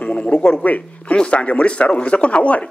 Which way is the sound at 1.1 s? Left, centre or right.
Left.